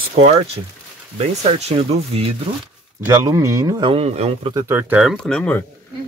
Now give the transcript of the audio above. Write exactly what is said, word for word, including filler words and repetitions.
Corte bem certinho do vidro de alumínio, é um, é um protetor térmico, né, amor?